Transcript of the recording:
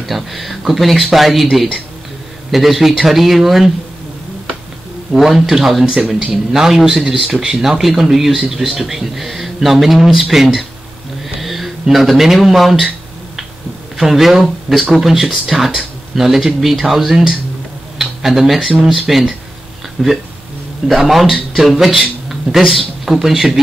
Now coupon expiry date, let us be 31/1/2017. Now usage restriction. Now click on usage restriction. Now minimum spend. Now the minimum amount from where this coupon should start. Now let it be 1000, and the maximum spend, the amount till which this coupon should be.